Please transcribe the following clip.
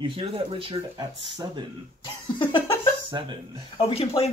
You hear that, Richard? At 7. 7. Oh, we can play.